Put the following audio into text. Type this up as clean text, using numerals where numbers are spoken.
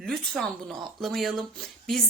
Lütfen bunu atlamayalım. Biz